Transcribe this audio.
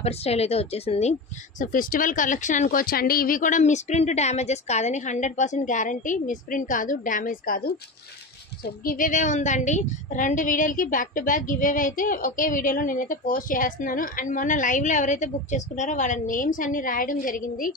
Style అయితే వచ్చేసింది. So festival collection అనుకోవచ్చు అండి. ఇవి కూడా మిస్ప్రింట్ డ్యామేజెస్ కాదని 100% గ్యారంటీ. మిస్ప్రింట్ కాదు, డ్యామేజ్ కాదు. So give away ఉందండి. రెండు వీడియోలకి back to back give away అయితే ఒకే వీడియోలో నేనైతే పోస్ట్ చేస్తున్నాను. అండ్ మొన్న లైవ్లో ఎవరైతే బుక్ చేసుకున్నారో వాళ్ళ నేమ్స్ అన్ని రాయడం జరిగింది.